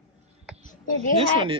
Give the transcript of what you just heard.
This one is.